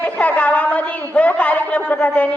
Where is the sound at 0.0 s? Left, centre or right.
Centre.